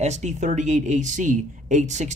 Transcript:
SD38AC 860.